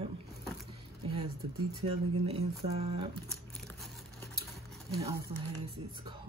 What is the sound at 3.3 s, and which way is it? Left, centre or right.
Crumpling, centre.